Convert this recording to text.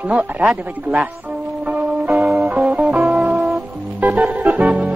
Радовать глаз.